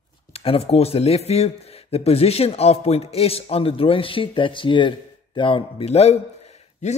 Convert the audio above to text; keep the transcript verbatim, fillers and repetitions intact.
And of course the left view, the position of point S on the drawing sheet, that's here down below. Using